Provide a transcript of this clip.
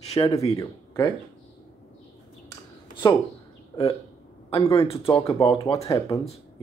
Share the video, okay? So, I'm going to talk about what happened.